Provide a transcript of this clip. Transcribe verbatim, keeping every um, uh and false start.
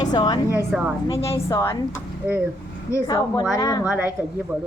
สอน แม่ใหญ่สอน แม่ใหญ่สอน เออมีสองหัว เข้าบนล่าง นี่หัวไหนก็หยิบบ่